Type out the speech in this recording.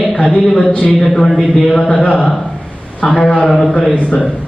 కదిలి వచ్చేటటువంటి దేవతగా అమ్మవారు అనుగ్రహిస్తారు.